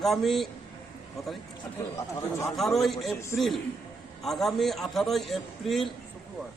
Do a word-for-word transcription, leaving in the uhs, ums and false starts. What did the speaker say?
আগামী কত তারিখ? আঠারোই এপ্রিল, আগামী আঠারোই এপ্রিল।